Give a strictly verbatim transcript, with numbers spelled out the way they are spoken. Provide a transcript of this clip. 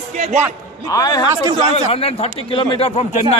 What? Ask I have to travel him to answer. one hundred thirty kilometers from Chennai.